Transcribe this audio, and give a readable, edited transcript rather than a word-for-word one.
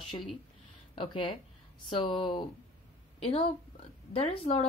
Partially. Okay, so there is a lot.